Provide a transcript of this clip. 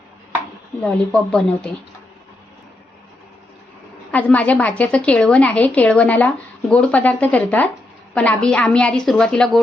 Lollipop बनवते. आज माझ्या भाच्याचं केळवण आहे. केळवणाला गोड पदार्थ करतात, पण आम्ही आधी सुरुवातीला गोड.